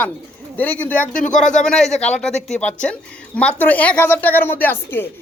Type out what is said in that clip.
দেরি কিন্তু একদমই করা যাবে না। এই যে কালারটা দেখতেই পাচ্ছেন, মাত্র 1000 টাকার মধ্যে আজকে।